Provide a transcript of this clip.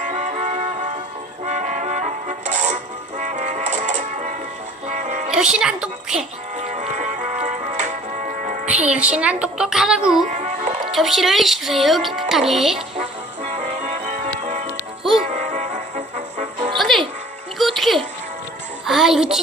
역시 난 똑똑해. 역시 난 똑똑하다고. 접시를 씻어요, 깨끗하게. 어? 안 돼! 이거 어떡해? 아, 이거.